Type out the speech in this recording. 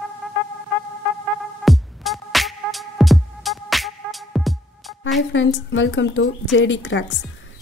Hi friends, welcome to JD Cracks.